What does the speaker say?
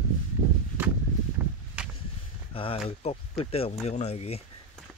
아, 여기 꺾을 때가 문제구나, 여기.